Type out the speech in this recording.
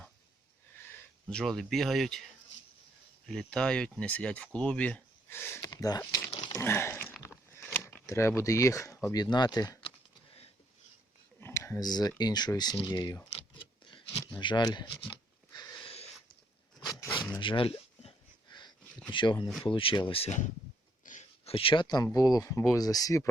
Бджоли бігають, літають, не сидять в клубі. Да. Треба буде їх об'єднати з іншою сім'єю. На жаль, тут нічого не вийшло. Хоча там був засів.